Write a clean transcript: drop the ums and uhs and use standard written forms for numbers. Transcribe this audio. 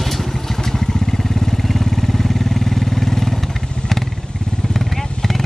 I got